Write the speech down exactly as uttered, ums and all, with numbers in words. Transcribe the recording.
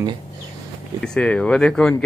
इसे वो देखो उनके।